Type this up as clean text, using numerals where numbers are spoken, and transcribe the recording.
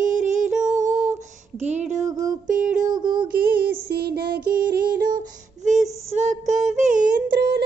గిరిలో గిడుగు పిడుగు గీసిన గిరిలో విశ్వకవీంద్రుల.